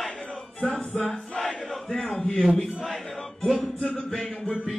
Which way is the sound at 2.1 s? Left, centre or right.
Centre.